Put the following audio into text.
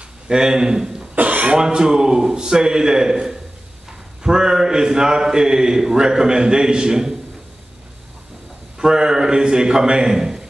And want to say that prayer is not a recommendation. Prayer is a command.